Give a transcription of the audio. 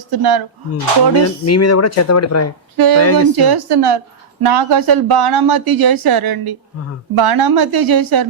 చేస్తున్నారు. మీ మీద కూడా చేతబడి ప్రయోగం చేస్తున్నారు. నాకు అసలు బాణమతి చేశారండి, బాణమతి చేశారు.